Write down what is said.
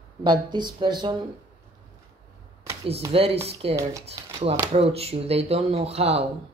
But this person is very scared to approach you. They don't know how.